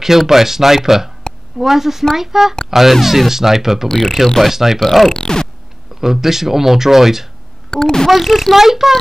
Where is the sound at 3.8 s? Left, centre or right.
Centre.